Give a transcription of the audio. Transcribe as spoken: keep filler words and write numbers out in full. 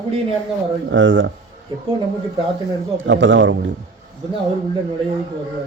கூடிய நேரம் தான் வர வைக்கும். அதுதான். எப்போ நமக்கு பிரார்த்தனை இருக்கோ அப்போ அப்போ தான் வர முடியும். அப்போ தான் அவர் உள்ள நுழையதுக்கு வருவார்.